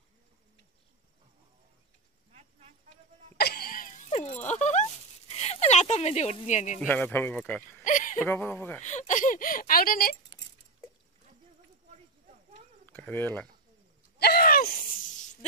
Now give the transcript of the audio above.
ଲାତ ମେଦେ ନିଅ, ନିଅ, ନିଅ। ନା, ନା, ତମେ ପକା। ପକା, ପକା, ପକା। ଆଉ ଗୋଟେ ନେ। କାରିଗଲା।